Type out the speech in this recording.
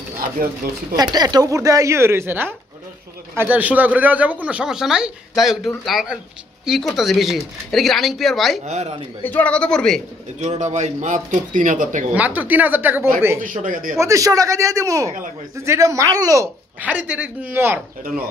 একটা একটা উপর দেওয়া ইয়ে রয়েছে না? আচ্ছা, সোজা করে দেওয়া যাবো, কোনো সমস্যা নাই। যাই হোক, একটু ই করতেছে বেশি। এটা কি রানিং পেয়ার ভাই? হ্যাঁ, রানিং ভাই। এই জোড়া কত পড়বে? এই জোড়াটা ভাই মাত্র 3000 টাকা পড়বে। মাত্র 3000 টাকা পড়বে। 2500 টাকা দিয়ে 2500 টাকা দিয়ে দিমু। যেটা মারলো হাড়িতে, এটা নর। এটা নর।